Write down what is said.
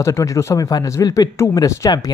2022 semi-finals will pit 2 minutes champion.